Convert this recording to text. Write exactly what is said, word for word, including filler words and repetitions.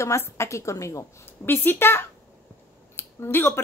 Más aquí conmigo. Visita, digo, perdón.